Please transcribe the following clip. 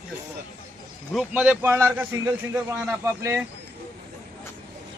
ग्रुपमध्ये पळणार का सिंगल सिंगल पळणार आपापले?